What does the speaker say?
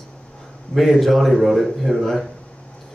Me and Johnny wrote it, him and I.